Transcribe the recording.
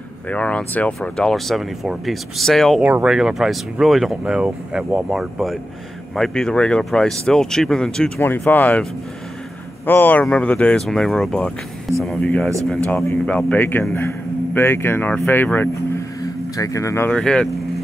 They are on sale for $1.74 a piece. Sale or regular price, we really don't know at Walmart, but might be the regular price. Still cheaper than $2.25. Oh, I remember the days when they were a buck. Some of you guys have been talking about bacon. Bacon, our favorite. Taking another hit.